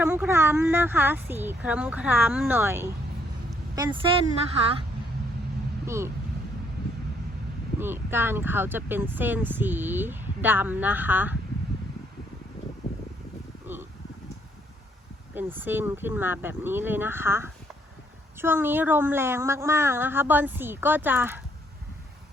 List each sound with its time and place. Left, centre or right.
0.0 s speech: centre
3.5 s vehicle: centre
4.5 s a woman's voice: right
5.8 s speech: centre
7.8 s speech: centre
15.4 s speech: centre